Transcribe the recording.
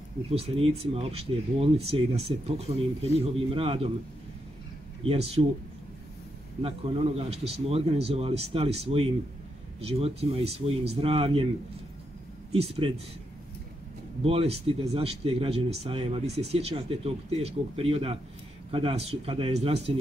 Uposlenicima opšte bolnice i da se poklonim pred njihovim radom, jer su nakon onoga što smo organizovali stali svojim životima i svojim zdravljem ispred bolesti da zaštite građane Sarajeva. Vi se sjećate tog teškog perioda kada je zdravstveni